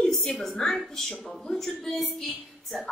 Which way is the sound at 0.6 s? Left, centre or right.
Centre.